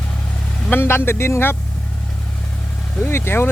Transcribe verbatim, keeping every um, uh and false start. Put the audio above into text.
มันดันแต่ดินครับ เฮ้ยแจ๋วเลย